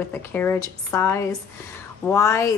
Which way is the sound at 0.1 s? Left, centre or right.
Centre.